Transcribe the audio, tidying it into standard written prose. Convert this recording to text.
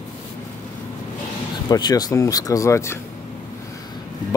По-честному сказать,